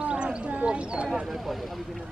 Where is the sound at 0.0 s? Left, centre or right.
Right.